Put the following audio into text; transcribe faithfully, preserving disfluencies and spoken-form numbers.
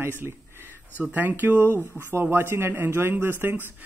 Nicely. So thank you for watching and enjoying these things.